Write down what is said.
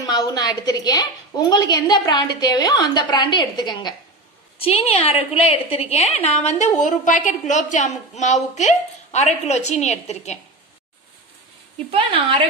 மாவு நான் எடுத்திருக்கேன். உங்களுக்கு எந்த பிராண்டு தேவையோ அந்த பிராண்டு எடுத்துக்கோங்க. சீனி அரை கிலோ எடுத்திருக்கேன். நான் வந்து ஒரு பாக்கெட் குலோப் ஜாமுன் மாவுக்கு அரை கிலோ சீனி எடுத்திருக்கேன். இப்போ நான் அரை